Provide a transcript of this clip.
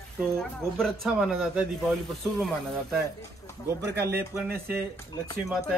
तो गोबर अच्छा माना जाता है, दीपावली पर शुभ माना जाता है। गोबर का लेप करने से लक्ष्मी माता।